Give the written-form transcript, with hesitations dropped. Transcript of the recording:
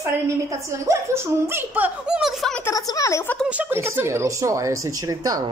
Fare le mie imitazioni. Guarda che io sono un VIP, uno di fama internazionale, ho fatto un sacco di canzoni. Sì, lo so, sei Celentano.